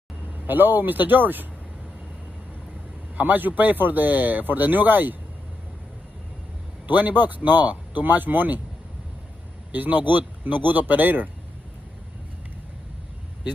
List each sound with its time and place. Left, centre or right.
0.5 s speech: right
3.2 s speech: right
6.9 s speech: right
9.7 s speech: right